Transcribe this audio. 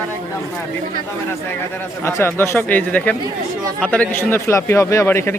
আচ্ছা দর্শক, এই যে দেখেন হাতাটা কি সুন্দর ফ্লাপি হবে। আবার এখানে।